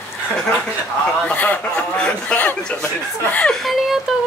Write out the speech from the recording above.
あーじゃないですか。ありがとう。